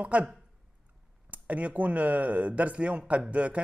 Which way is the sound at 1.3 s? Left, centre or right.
Right.